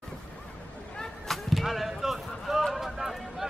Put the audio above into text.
הלאה, יוצאות, יוצאות.